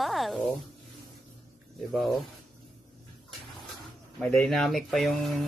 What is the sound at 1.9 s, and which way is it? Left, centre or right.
Speech, centre.